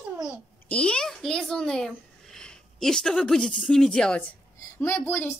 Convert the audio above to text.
И? Лизуны. И что вы будете с ними делать? Мы будем с